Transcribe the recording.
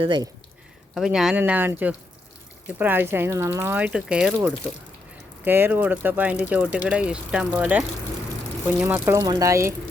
അപ്പോൾ ഞാനെന്നാ കാണിച്ചു, ഇപ്രാവശ്യം അതിന് നന്നായിട്ട് കെയർ കൊടുത്തു. കെയർ കൊടുത്തപ്പോൾ അതിന്റെ ചോട്ടിൽ കൂടെ ഇഷ്ടം പോലെ കുഞ്ഞുമക്കളും ഉണ്ടായി.